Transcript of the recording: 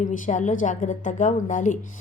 విషయాల్లో జాగ్రత్తగా ఉండాలి.